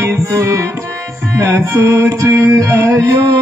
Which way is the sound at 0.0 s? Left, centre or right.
Right.